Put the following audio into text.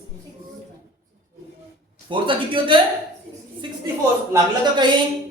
फोरचा किती होते? 64. लागलं का काही?